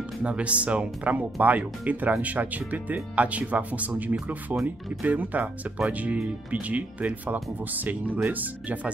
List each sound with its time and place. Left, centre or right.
0.2 s speech: right